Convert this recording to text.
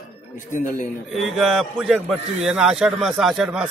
ಎಷ್ಟು ದಿನದಲ್ಲಿ? ಈಗ ಪೂಜೆಗೆ ಬರ್ತೀವಿ. ಏನೋ ಆಷಾಢ ಮಾಸ.